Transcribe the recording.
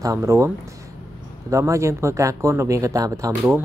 ឋមរួម។ បន្ទាប់មកយើងធ្វើការគុណរវាងកត្តាបឋមរួម។